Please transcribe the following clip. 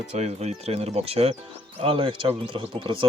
Co jest w Elite Trainer Boxie, ale chciałbym trochę popracować.